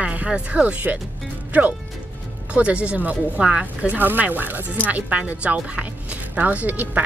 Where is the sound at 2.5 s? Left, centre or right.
Centre.